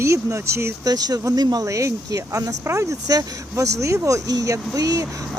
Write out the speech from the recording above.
Чи те, що вони маленькі, а насправді це важливо, і якби.